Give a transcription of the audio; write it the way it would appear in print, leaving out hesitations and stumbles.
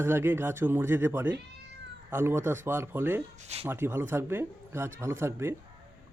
লাগে, গাছও মরে যেতে পারে। আলো বাতাস পাওয়ার ফলে মাটি ভালো থাকবে, গাছ ভালো থাকবে।